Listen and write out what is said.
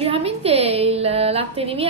Logicamente il latte di mia.